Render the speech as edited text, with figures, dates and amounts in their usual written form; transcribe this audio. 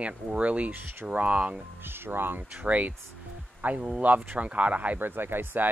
Really strong, strong traits. I love truncata hybrids, like I said.